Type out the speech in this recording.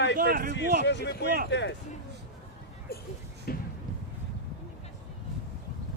Всі, що ж ви боїтесь?